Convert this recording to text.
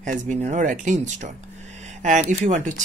has been rightly installed. And if you want to